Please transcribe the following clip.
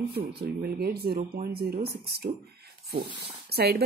2. So you will get 0.0624. Side by